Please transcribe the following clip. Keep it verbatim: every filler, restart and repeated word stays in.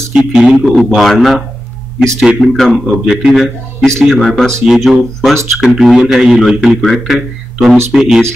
की फीलिंग को उभारना इस स्टेटमेंट का ऑब्जेक्टिव है, इसलिए हमारे पास ये जो फर्स्ट कंक्लूजन है ये लॉजिकली करेक्ट है, तो हम इसमें ए।